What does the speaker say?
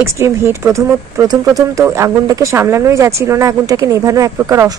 Extreme hit. প্রথম প্রথম তো আগুনটাকে সামলানোই যাচ্ছিল না, আগুনটাকে নেভানো এক প্রকার।